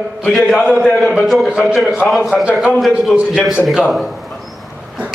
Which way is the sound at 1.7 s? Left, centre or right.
Centre.